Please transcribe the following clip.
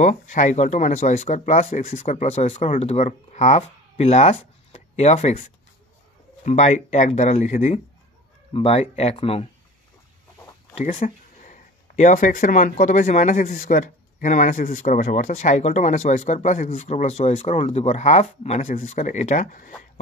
Psi equal to minus y square plus x square plus y square whole to the power half plus A of x by এক দ্বারা লিখে দিই, by এক নং, ঠিক আছে? এ অফ এক্সের মান কত পেয়েছি? Minus x square. এখানে minus x square বসাবো, অর্থাৎ psi equal to minus y square plus x square plus y square whole to the power half minus x square, এটা।